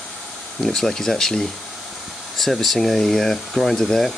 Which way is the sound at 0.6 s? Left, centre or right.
Centre.